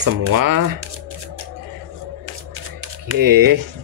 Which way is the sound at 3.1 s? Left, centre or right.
Right.